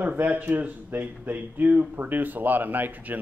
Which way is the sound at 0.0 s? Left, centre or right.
Right.